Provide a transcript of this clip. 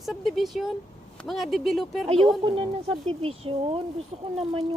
Subdivision. Mga developer doon. Ayoko na ng subdivision. Gusto ko naman yung